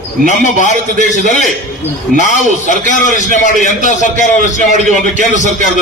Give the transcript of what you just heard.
ನಮ್ಮ ಭಾರತ ದೇಶದಲ್ಲಿ ನಾವು ಸರ್ಕಾರ ರಚನೆ ಮಾಡಿ, ಎಂತ ಸರ್ಕಾರ ರಚನೆ ಮಾಡಿದೀವಿ ಅಂದ್ರೆ ಕೇಂದ್ರ ಸರ್ಕಾರದಲ್ಲಿ.